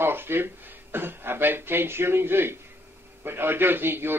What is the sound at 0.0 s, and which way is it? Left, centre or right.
Speech, right.